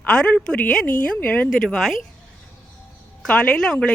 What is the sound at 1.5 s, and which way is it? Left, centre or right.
Speech, centre.